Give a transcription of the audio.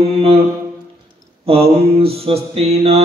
ॐ स्वस्ति न।